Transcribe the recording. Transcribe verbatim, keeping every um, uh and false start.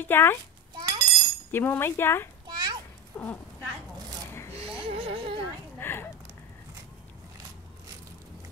Trái. Chị mua mấy trái? Trái.